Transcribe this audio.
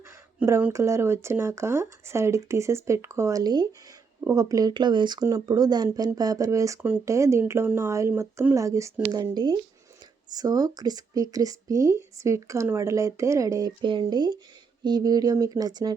Brown colour వచ్చినాక సైడ్కి తీసేసి పెట్టుకోవాలి. ఒక ప్లేట్లో వేసుకున్నప్పుడు దానిపైన పేపర్ వేసుకుంటే దీంట్లో ఉన్న ఆయిల్ మొత్తం లాగేస్తుందండి. So crispy crispy sweet corn వడలు అయితే రెడీ అయిపోయాయండి. ఈ వీడియో మీకు నచ్చినట్లయితే.